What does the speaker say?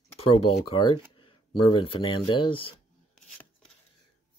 Pro Bowl card, Mervin Fernandez.